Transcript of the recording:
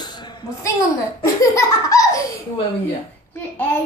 못생겼네. 이거 뭐야, 민기야?